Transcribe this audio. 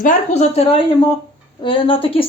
Зверху затираємо на такі.